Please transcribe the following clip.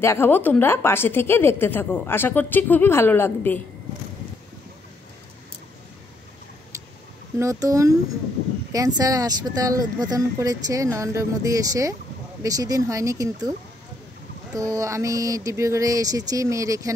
দেখাবো, তোমরা পাশে থেকে দেখতে থাকো। আশা করছি খুবই ভালো লাগবে। নতুন ক্যান্সার হাসপাতাল উদ্বোধন করেছে নরেন্দ্র মোদী এসে, বেশি দিন হয়নি কিন্তু। তো আমি ডিব্রুগড়ে এসেছি মেয়ের এখানে।